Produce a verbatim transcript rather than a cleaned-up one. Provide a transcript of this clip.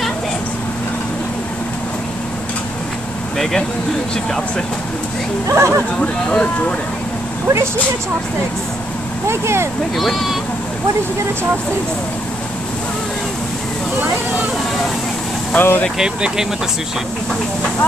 Chopsticks. Megan, she drops it. Go to Jordan. Go to Jordan. Where did she get chopsticks? Megan! Megan, where did you get chopsticks? Where did you get her chopsticks? What? Oh, they came. They came with the sushi.